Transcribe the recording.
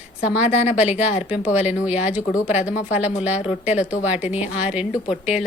సమాధాన బలిగా అర్పింపవలెను. యాజకుడు ప్రథమ ఫలముల రొట్టెలతో వాటిని ఆ రెండు పొట్టేళ్ల.